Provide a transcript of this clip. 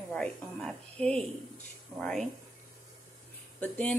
Right on my page, right? But then